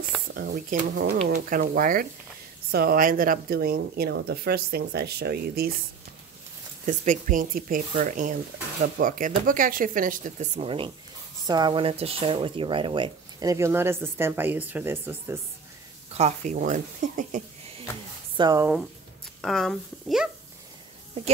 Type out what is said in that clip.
We came home and we were kind of wired. So I ended up doing, you know, the first things I show you, this big painty paper and the book. And the book, I actually finished it this morning. So I wanted to share it with you right away. And if you'll notice, the stamp I used for this was this coffee one. So, yeah.